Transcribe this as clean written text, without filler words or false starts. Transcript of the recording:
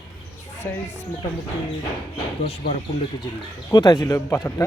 Size মোটামুটি 10, 12, 15 কেজির মতো। কোথায় ছিল পাথরটা?